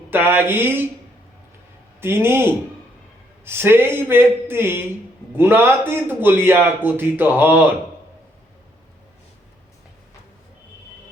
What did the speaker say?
ত্যাগী, তিনি সেই ব্যক্তি গুণাতীত বলিয়া কথিত হন।